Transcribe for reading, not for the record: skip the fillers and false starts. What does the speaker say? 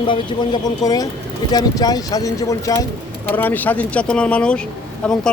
ভাবে জীবনযাপন করে, এটা আমি চাই, স্বাধীন জীবন চাই, কারণ আমি স্বাধীন চেতনার মানুষ এবং তারা।